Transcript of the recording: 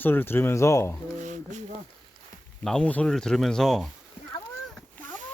소리를 들으면서, 나무 소리를 들으면서. 나무.